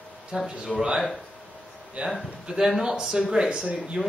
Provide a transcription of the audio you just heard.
Temperature's all right, yeah? But they're not so great. So you're